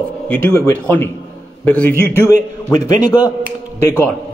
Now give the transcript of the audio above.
You do it with honey. Because if you do it with vinegar, they're gone.